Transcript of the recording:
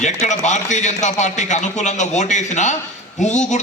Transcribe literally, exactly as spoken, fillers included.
ఎక్కడ భారతీయ జనతా పార్టీకి అనుకూలంగా ఓటేసినా పువ్వు గుర్తు.